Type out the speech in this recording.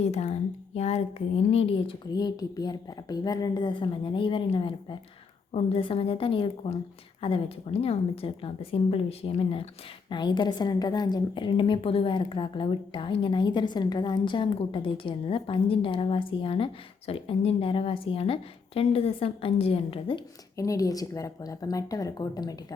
தான் யாருக்கு? NADHக்குரிய ஏடிபியாக இருப்பார். அப்போ இவர் 2.5னா இவர் என்ன இருப்பார்? 1.5 தான் இருக்கணும். அதை வச்சுக்கொண்டு ஞாபகம் வச்சுருக்கலாம். இப்போ சிம்பிள் விஷயம் என்ன, நைதரசன்ன்றது அஞ்சு ரெண்டுமே பொதுவாக இருக்கிறாக்களை விட்டால் இங்கே நைதரசன்ன்றது அஞ்சாம் கூட்டத்தை சேர்ந்தது. அப்போ அஞ்சுண்ட அரைவாசியான 2.5ன்றது NADHக்கு வரப்போகுது. அப்போ மெட்டவருக்கு ஆட்டோமேட்டிக்காக.